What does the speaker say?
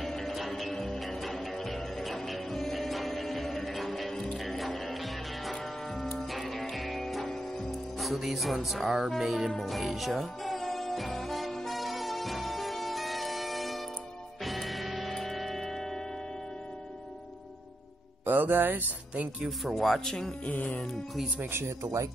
So these ones are made in Malaysia. Well guys, thank you for watching, and please make sure to hit the like